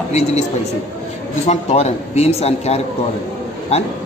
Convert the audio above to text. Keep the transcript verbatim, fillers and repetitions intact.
Green chili spicy. This one thoran, beans and carrot thoran. And.